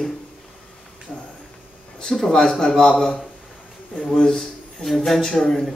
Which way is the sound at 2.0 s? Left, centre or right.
Centre.